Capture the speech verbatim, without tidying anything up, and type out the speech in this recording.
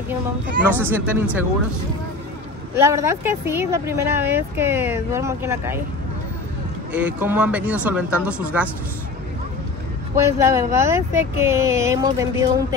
Aquí nos vamos a quedar. ¿No se sienten inseguros? La verdad es que sí, es la primera vez que duermo aquí en la calle. Eh, ¿Cómo han venido solventando sus gastos? Pues la verdad es de que hemos vendido un